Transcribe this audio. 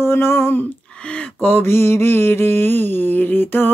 কবিভিরীড়িত।